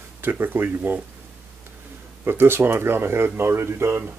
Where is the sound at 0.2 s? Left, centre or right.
Right.